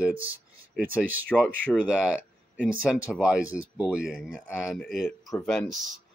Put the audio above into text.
It's a structure that incentivizes bullying, and it prevents